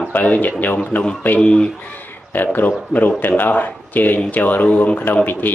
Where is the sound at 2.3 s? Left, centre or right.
Left.